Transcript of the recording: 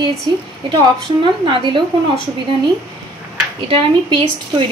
দিয়েছি, এটা অপশনাল, না দিলেও কোনো অসুবিধা নেই। এটা আমি পেস্ট তৈরি।